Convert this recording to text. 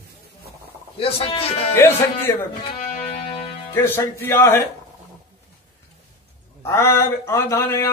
ये शक्ति है, ये शक्ति है बेबे, के शक्ति आ है। अब आधा ने।